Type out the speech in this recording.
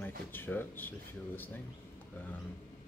Make a Church, if you're listening.